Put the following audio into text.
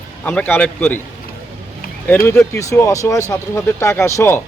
আমরা কালেক্ট করি। এর ভিতরে কিছু অসহায় ছাত্রছাত্রীর টাকা সহ।